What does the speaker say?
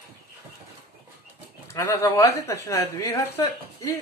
Она залазит, начинает двигаться и